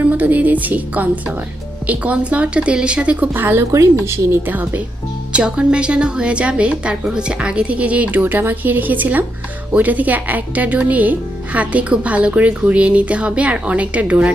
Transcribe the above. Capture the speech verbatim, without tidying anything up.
মতো দিয়ে দিচ্ছি কর্নফ্লাওয়ার। এই কর্নফ্লাওয়ারটা তেলের সাথে খুব ভালো করে মিশিয়ে নিতে হবে। যখন মেশানো হয়ে যাবে তারপর হচ্ছে আগে থেকে যে ডোটা মাখিয়ে রেখেছিলাম ওইটা থেকে একটা ডো নিয়ে হাতে খুব ভালো করে ঘুরিয়ে নিতে হবে আর অনেকটা ডোনাট।